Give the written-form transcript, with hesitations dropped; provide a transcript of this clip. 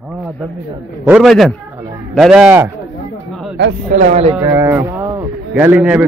اور بھائی جان، ڈاڈا، السلام علیکم۔ ڳالھیں۔